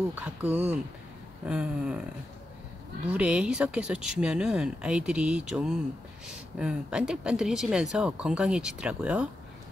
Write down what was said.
가끔 물에 희석해서 주면은 아이들이 좀 반들반들해지면서 건강해지더라고요.